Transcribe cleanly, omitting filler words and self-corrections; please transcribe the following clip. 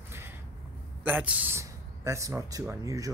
That's not too unusual.